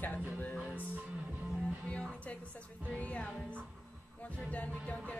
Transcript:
Calculus. We only take this test for 3 hours. Once we're done, we don't get